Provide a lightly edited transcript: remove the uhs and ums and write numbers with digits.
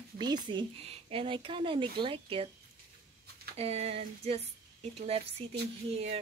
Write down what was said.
Busy, and I kind of neglect it and just it left sitting here.